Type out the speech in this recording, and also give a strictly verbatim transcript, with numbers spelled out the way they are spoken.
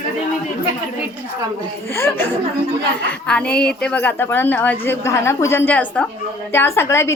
आणि इथे बघा, आता पण अ, जे घाणा पूजन जे असतं त्या सगळ्या.